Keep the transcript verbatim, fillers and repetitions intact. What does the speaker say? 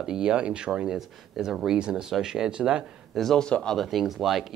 The year, ensuring there's, there's a reason associated to that. There's also other things like